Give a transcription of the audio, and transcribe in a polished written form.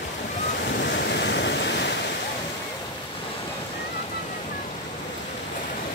(no speech)